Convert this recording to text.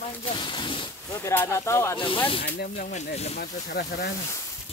So, pira na to, anum man? Anum lang man, laman to sara-sara na.